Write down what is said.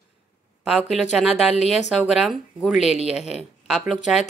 पाव kilo चना दाल लिया है, 100 ग्राम गुड़ ले लिया है। आप लोग चाहे।